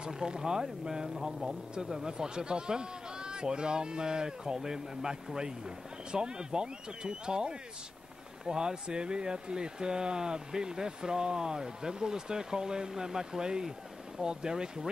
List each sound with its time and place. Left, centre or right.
0.0 s speech: centre